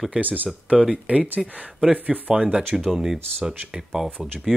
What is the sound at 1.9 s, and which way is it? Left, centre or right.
Speech, right.